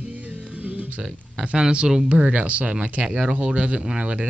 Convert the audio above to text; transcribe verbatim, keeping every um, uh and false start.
It's like, I found this little bird outside. My cat got a hold of it when I let it